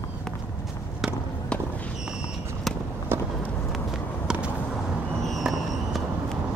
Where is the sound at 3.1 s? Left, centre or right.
Right.